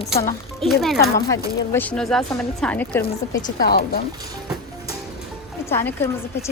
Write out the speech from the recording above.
Sana. İlk ben aldım. Tamam hadi yılbaşına özel sana bir tane kırmızı peçete aldım. Bir tane kırmızı peçete.